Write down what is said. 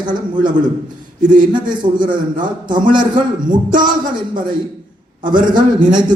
மீள விழும். இது என்னத்தை சொல்கிறது என்றால், தமிழர்கள் முட்டாள்கள் என்பதை அவர்கள் நினைத்து.